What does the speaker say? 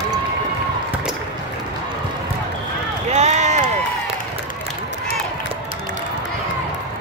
Yes.